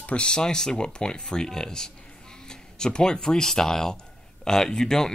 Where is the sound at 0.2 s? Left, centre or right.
Centre.